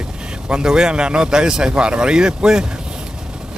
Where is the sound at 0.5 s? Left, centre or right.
Centre.